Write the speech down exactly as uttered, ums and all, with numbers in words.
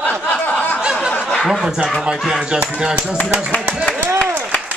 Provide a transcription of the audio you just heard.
One more time for Mike Cannon, Jesse Nash, Jesse Nash, Mike Cannon. Yeah.